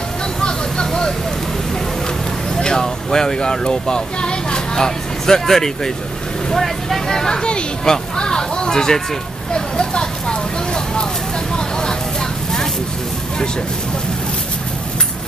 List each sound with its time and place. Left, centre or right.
0.4 s vehicle: left
2.5 s speech: centre
9.5 s vehicle: left